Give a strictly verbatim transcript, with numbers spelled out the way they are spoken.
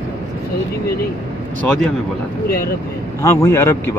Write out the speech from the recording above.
Saudi में नहीं, सऊदीया में बोला था, पूरे अरब में। हाँ वही अरब की।